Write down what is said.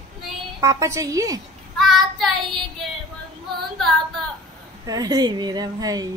नहीं। पापा चाहिए? आप चाहिए पापा। अरे मेरा भाई।